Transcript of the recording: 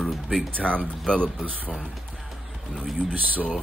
Of the big time developers from, you know, Ubisoft.